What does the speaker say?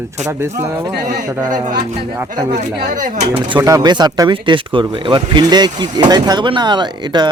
ছটা বেস লাগাবো আর ছটা 8টা মিড লাগাবো। মানে ছটা বেস 8টা বেস টেস্ট করবে। এবার ফিল্ডে কি এটাই থাকবে না আর এটা?